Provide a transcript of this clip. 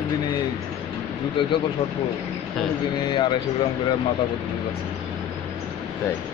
দিনে দুধের যত শর্ট পড়ুক, প্রতিদিনই 250 গ্রাম করে মাথা প্রতি দুধ আছে। তাই?